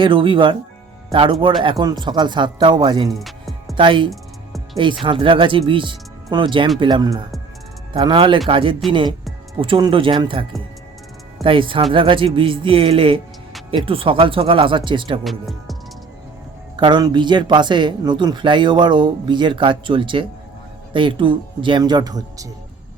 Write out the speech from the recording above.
রবিবার, তার উপর এখন সকাল 7টাও বাজেনি, তাই এই সাঁতরাগাছি বিচ কোনো জ্যাম পেলাম না। তা না হলে কাজের দিনে প্রচণ্ড জ্যাম থাকে। তাই সাঁতরাগাছি বিচ দিয়ে এলে একটু সকাল সকাল আসার চেষ্টা করবেন, কারণ বিচের পাশে নতুন ফ্লাইওভার ও ব্রিজের কাজ চলছে, তাই একটু জ্যামজট হচ্ছে।